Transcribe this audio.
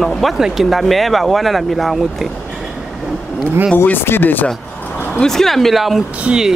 Non, boîte nakenda, mais bawana namela yango te. Whisky déjà? Whisky namela mokie.